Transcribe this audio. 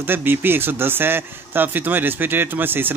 BP 110 है, तो फिर तुम्हारी रेस्पिरेटरी रेट तुम्हारे सही।